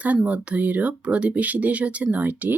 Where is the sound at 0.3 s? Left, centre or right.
Right.